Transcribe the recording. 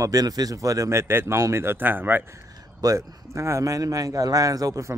Beneficial for them at that moment of time, right? But nah, man, that man got lines open from